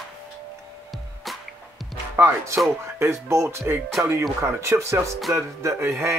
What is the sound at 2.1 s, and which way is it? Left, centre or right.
Speech, right.